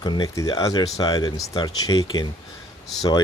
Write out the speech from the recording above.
Connect to the other side and start shaking. So I